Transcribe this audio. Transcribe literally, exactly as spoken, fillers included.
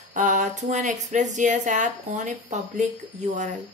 uh, through an Express J S app on a public U R L.